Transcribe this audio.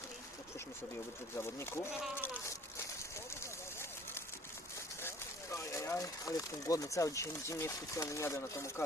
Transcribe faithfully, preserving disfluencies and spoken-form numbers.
Otwórzmy sobie obydwóch zawodników. Ajajaj, ale jestem głodny cały dzisiaj, nic nie specjalnie jadę na tą okazję.